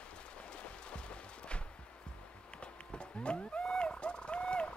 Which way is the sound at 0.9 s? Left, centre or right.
Left.